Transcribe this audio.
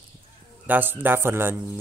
Đa phần là.